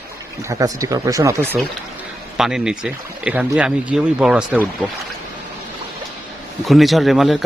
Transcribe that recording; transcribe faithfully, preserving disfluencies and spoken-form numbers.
Dhaka city corporation, অথচ পানির নিচে। এখান দিয়ে আমি গিয়ে ওই বড় রাস্তায় উঠবো। ঘূর্ণিঝড় রেমালের।